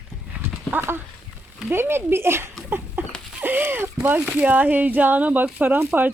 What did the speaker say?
Aa, Demir bir... Bak ya, heyecana bak, paramparça.